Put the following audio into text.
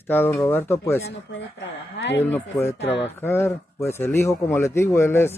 Está don Roberto, pues. Él no puede trabajar. Él no puede trabajar. Pues el hijo, como les digo, él es.